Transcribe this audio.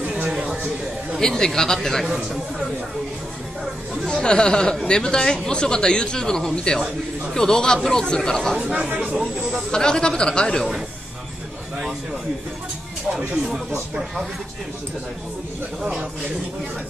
エンジンかかってない。眠たい？もしよかったら YouTube の方見てよ。今日動画アップロードするからさ。唐揚げ食べたら帰るよ、俺も。